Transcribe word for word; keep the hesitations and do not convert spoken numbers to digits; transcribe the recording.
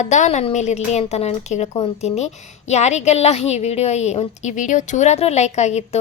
ಸದಾ ನನ್ನ ಮೇಲಿರಲಿ ಅಂತ ನಾನು ಕೇಳ್ಕೊತೀನಿ. ಯಾರಿಗೆಲ್ಲ ಈ ವಿಡಿಯೋ ಈ ವಿಡಿಯೋ ಚೂರಾದರೂ ಲೈಕ್ ಆಗಿತ್ತು.